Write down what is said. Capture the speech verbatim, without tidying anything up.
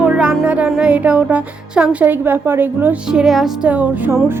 ওর রান্না টান্না এটা ওটা সাংসারিক ব্যাপার, এগুলো সেরে আসতে ওর সমস্যা।